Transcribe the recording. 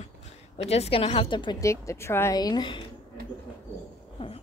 We're just gonna have to predict the train.